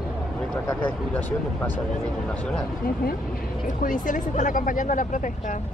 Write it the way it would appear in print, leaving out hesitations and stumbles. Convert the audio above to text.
Nuestra caja de jubilaciones pasa a nivel nacional. ¿Judiciales están acompañando la protesta?